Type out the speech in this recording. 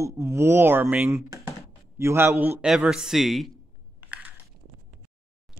Warming you will ever see.